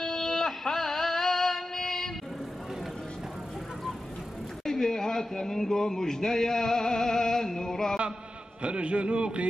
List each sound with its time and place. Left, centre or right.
0.0 s music: centre
4.6 s a sound: centre
8.6 s a man's voice: right